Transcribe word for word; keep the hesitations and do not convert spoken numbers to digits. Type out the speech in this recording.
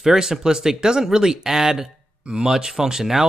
Very simplistic, doesn't really add much functionality.